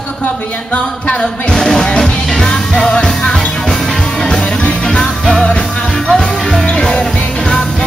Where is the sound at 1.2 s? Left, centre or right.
Centre.